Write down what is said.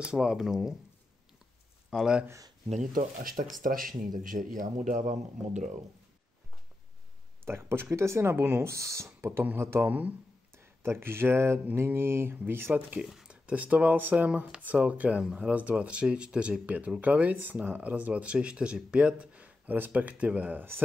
Slábnul, ale není to až tak strašný, takže já mu dávám modrou. Tak počkejte si na bonus po tomhletom. Takže nyní výsledky. Testoval jsem celkem raz, dva, tři, čtyři, pět rukavic na raz, dva, tři, čtyři, pět, respektive.